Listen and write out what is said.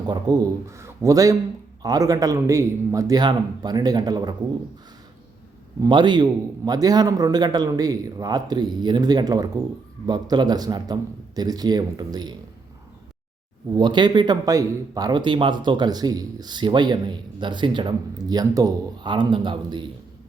కొరకు ఉదయం 6 గంటల నుండి మధ్యాహ్నం 12 గంటల వరకు మరియు మధ్యాహ్నం 2 గంటల నుండి రాత్రి 8 గంటల వరకు భక్తుల దర్శనార్థం తెరిచియే ఉంటుంది. ఒకే పీఠంపై పార్వతీమాతతో కలిసి శివయ్యని దర్శించడం ఎంతో ఆనందంగా ఉంది.